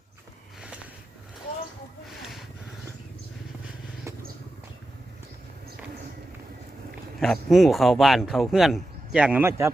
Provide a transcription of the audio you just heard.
ครับงูเข้าบ้านเข้าเฮือนแจ้งให้มาจับ